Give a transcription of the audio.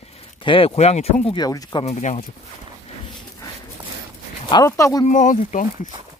개, 고양이 천국이야. 우리 집 가면 그냥 아주. 알았다고, 임마. 일단.